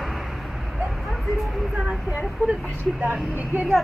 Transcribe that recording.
انقدر زیر اون می‌زنن که یعنی خودت اشکت در میاد، گریه.